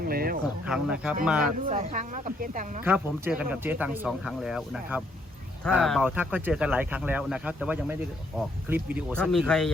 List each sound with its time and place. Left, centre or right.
0.0 s a sound: right
0.6 s speech: centre
1.5 s speech: right
2.8 s speech: centre